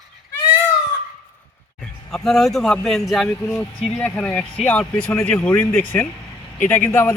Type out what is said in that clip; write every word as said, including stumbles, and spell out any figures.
আপনারা হয়তো ভাববেন যে আমি কোনো চিড়িয়াখানায় আসছি। আমার পেছনে যে হরিণ দেখছেন, এটা কিন্তু আমাদের।